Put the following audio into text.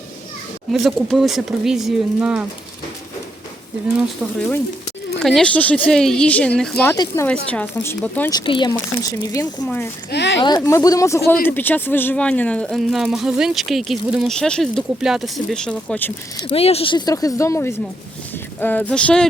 Ми закупилися провізією на 90 гривень. Звісно, що цієї їжі не хватить на весь час, там ще батончики є, Максим ще мівінку має. Але ми будемо заходити під час виживання на магазинчики якісь, будемо ще щось докупляти собі, що захочемо. Ну, я ще щось трохи з дому візьму. За що я